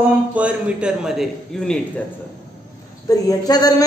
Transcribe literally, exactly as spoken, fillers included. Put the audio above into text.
Ohm पर metre मध्ये unit त्याचं. तर याच्या दरम्यान.